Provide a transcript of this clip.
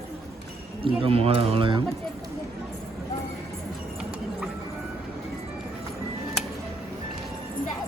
இந்த மாதா ஆலயம்.